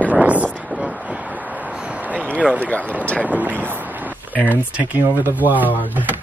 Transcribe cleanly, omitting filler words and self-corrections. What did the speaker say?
Christ. And you know they got little tight booties. Aaron's taking over the vlog.